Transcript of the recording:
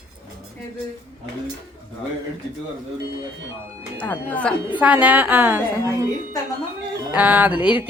അത് സന. ആ, അതിലിരുത്തി.